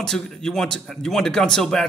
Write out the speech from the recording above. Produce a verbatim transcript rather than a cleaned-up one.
To, you want to, you want the gun so bad.